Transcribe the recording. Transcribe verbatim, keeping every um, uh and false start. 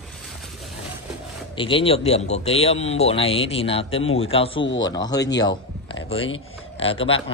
Thì cái nhược điểm của cái bộ này ấy thì là cái mùi cao su của nó hơi nhiều. Đấy, với à, các bác.